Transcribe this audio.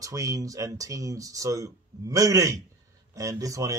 Tweens and teens so moody? And this one